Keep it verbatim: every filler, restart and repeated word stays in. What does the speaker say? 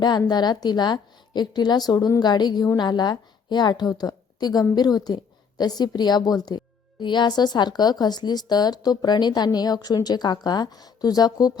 अंधारात तिला एकटीला सोडून गाडी घेऊन आला हे आठवतं. ती गंभीर होते तशी प्रिया बोलते. प्रिया, असं सारखं खचलीस तर तो प्रणित आणि अक्षूचे काका तुझा खूप.